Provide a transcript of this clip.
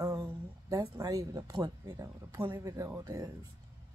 That's not even the point of it though. The point of it all is